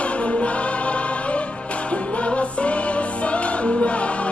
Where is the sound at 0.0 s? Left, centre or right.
Left.